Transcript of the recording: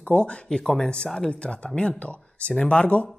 Y comenzar el tratamiento. Sin embargo,